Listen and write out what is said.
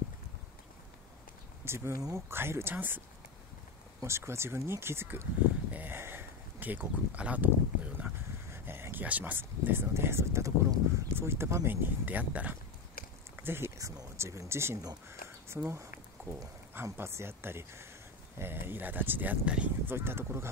自分を変えるチャンス、もしくは自分に気づく、警告、アラートのような、気がします。ですので、そういったところ、そういった場面に出会ったら、ぜひその自分自身のその反発であったり、苛立ちであったり、そういったところが